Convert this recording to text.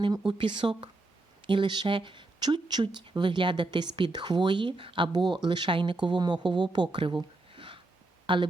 У пісок і лише чуть-чуть виглядати з-під хвої або лишайниково-мохового покриву. Але